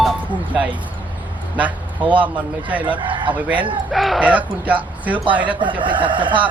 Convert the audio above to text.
หรับผู้ใหญ่ นะ เพราะว่ามันไม่ใช่รถเอาไปเว้น แต่ถ้าคุณจะซื้อไปแล้วคุณจะไปจัดสภาพ